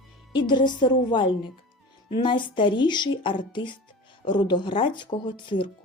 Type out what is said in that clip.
І дресирувальник, найстаріший артист Рудоградського цирку.